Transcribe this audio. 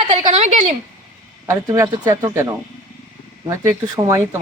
তাড়াতাড়ি কোন, আমি গেলিম। আরে তুমি এত চেতো কেন? হয়তো একটু সময়ই।